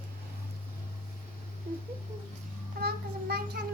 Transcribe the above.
Tamam kızım, ben kendim.